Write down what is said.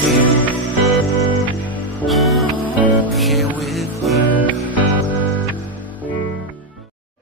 Here with you.